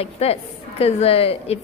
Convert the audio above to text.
Like this, because if